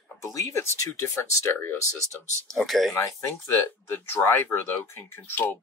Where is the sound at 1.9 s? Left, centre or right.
Right.